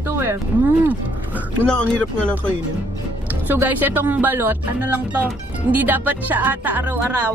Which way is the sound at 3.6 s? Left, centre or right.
Right.